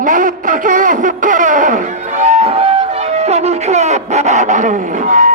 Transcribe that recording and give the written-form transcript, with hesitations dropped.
মালিক তাকে করে, শ্রমিকরা বোমা মারে।